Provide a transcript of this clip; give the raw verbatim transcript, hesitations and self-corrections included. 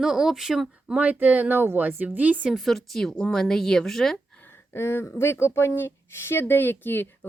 Ну, в общем, майте на увазі, вісім сортів у мене є вже е, викопані, ще деякі.